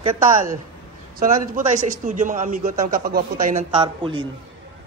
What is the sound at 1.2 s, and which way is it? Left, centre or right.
A man's voice, right.